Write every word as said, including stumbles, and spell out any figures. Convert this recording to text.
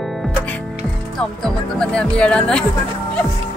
টমটমতো মানে আমি এৰা নাই।